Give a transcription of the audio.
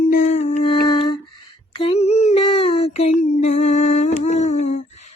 കണ്ണാ കണ്ണാ.